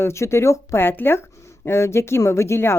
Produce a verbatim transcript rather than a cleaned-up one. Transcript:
В чотирьох петлях, які ми виділяли.